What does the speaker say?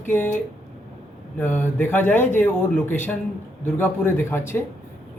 কে দেখা যায় যে ওর লোকেশন দুর্গাপুরে দেখাচ্ছে।